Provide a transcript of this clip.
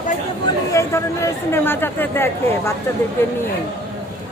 সবাইকে বলি এই ধরনের সিনেমা যাতে দেখে বাচ্চাদেরকে নিয়ে।